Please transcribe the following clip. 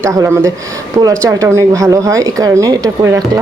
তাহলে আমাদের পোলার চালটা অনেক ভালো হয়, এই কারণে এটা করে রাখলাম।